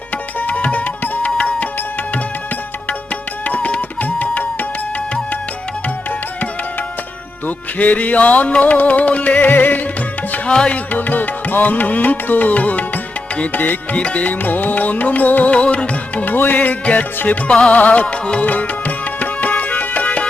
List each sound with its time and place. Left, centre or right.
0.3 s tabla: left
1.4 s music: left
3.4 s music: left
7.4 s music: left
10.5 s music: centre
10.9 s music: left
13.9 s music: left
15.4 s music: left
16.2 s music: left